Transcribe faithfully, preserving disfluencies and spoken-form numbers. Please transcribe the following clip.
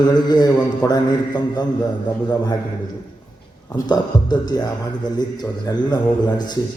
ಗಳಿಗೆ ಒಂದು ಕೊಡ ನೀರು ತಂದು ತಂದು ದಬ್ಬ ದಬ್ಬ ಹಾಕಿಬಿಡೋದು. ಅಂಥ ಪದ್ಧತಿ ಆ ಭಾಗದಲ್ಲಿ ಇತ್ತು. ಅದನ್ನೆಲ್ಲ ಹೋಗಲಾಡಿಸಿ.